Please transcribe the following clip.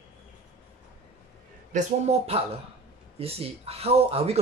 There's one more part. You see, how are we going